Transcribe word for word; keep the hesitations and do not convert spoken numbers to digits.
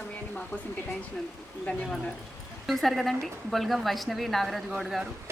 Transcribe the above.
సమయాన్ని మాకోసం కేటాయించినందుకు ధన్యవాదాలు. చూసారు కదండి, బొల్గం వైష్ణవి నాగరాజు గౌడ్ గారు.